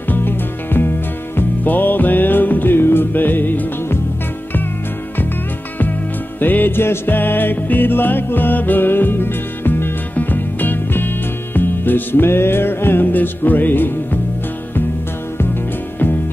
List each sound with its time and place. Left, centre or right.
0.1 s music: left
6.4 s music: left